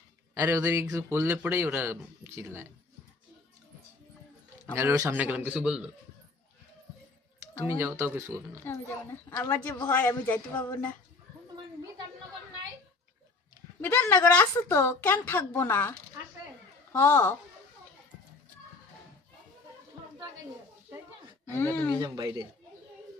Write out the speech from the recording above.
আরে ওদের কিছু করলে পরেই ওরা চিল্লায়। আর ওর সামনে গেলাম, কিছু বললো? তুমি যাও, তাও কিছু হবে না। আমি যাবো না, আমার যে ভয়, আমি যাইতে পারবো না। বিধাননগর আছে তো, কেন থাকবো না? হ। আমরা তো নিয়ে যাম বাইরে।